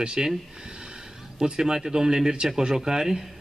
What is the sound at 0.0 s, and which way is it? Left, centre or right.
Speech, right.